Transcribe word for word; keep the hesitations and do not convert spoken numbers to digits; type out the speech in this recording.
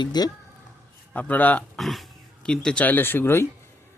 দিক দিয়ে আপনারা কিনতে চাইলে শীঘ্রই।